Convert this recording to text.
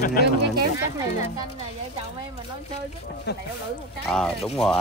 Cái kéo chắc này là canh là vợ chồng em mà nói chơi rất lẹo lưỡi một cái. Ờ đúng rồi.